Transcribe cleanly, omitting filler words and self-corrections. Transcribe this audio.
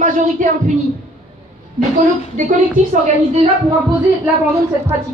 Majorité impunie. Des collectifs s'organisent déjà pour imposer l'abandon de cette pratique.